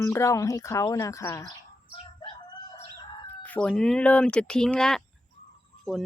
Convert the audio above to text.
ร่องให้เขานะคะ ฝนเริ่มจะทิ้งแล้ว ฝน